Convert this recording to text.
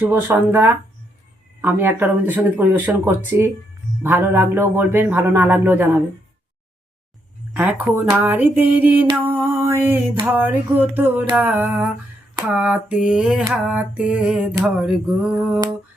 শুভ সন্ধ্যা। আমি একটা রবীন্দ্রসঙ্গীত পরিবেশন করছি। ভালো লাগলেও বলবেন, ভালো না লাগলেও জানাবেন। এখন আর দেরি নয়, ধর গো তোরা হাতে হাতে ধর গো।